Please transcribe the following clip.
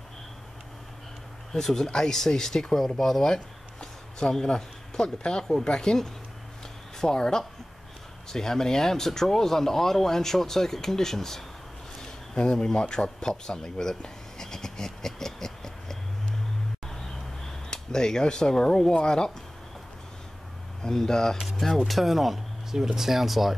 This was an AC stick welder, by the way. So I'm going to plug the power cord back in, fire it up, see how many amps it draws under idle and short circuit conditions. And then we might try to pop something with it. There you go, so we're all wired up. And now we'll turn on, see what it sounds like.